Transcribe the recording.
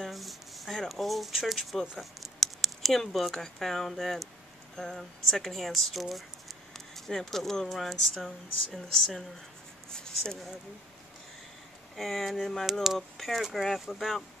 I had an old church book, a hymn book I found at a secondhand store, and I put little rhinestones in the center of them. And in my little paragraph about